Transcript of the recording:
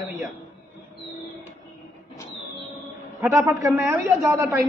है भैया, फटाफट करना है भैया, ज्यादा टाइम।